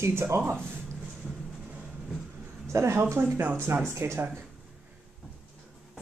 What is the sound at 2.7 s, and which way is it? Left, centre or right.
Speech, right.